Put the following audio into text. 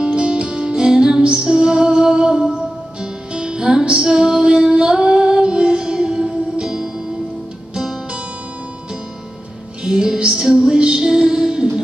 And I'm so in love with you. Here's to wishing.